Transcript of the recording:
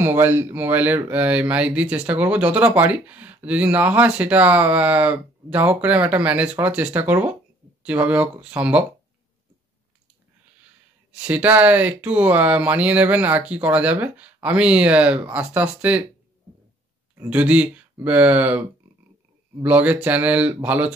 মোবাইলের মাইক দিয়ে চেষ্টা করব যতটা পারি। যদি না হয় সেটা যা হোক করে আমি একটা ম্যানেজ করার চেষ্টা করব, যেভাবে হোক সম্ভব। সেটা একটু মানিয়ে নেবেন, আর কি করা যাবে। আমি আস্তে আস্তে যদি ব্লগের চ্যানেল ভালো।